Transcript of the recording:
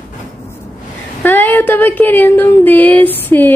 Ai, eu tava querendo um desse.